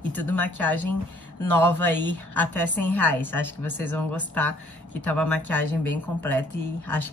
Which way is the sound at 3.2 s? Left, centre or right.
Centre.